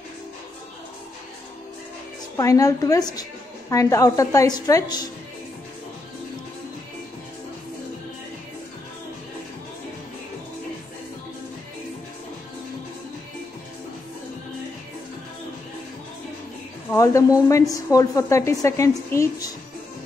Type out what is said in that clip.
Spinal twist and the outer thigh stretch. All the movements hold for 30 seconds each.